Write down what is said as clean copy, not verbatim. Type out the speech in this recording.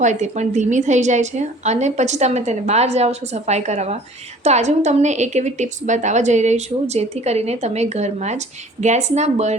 હોય તે પણ ધીમી થઈ જાય છે અને પછી તમે તેને બહાર જાઓ છો સફાઈ કરાવવા. તો આજે હું તમને એક એવી ટિપ્સ બતાવવા જઈ રહી છું, જેથી કરીને તમે ઘરમાં જ ગેસના.